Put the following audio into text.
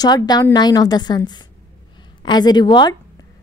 Shot down 9 of the sons. As a reward,